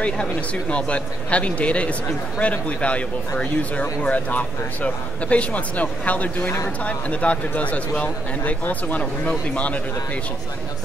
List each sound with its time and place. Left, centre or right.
0.0 s a man's voice: left
8.6 s speech: left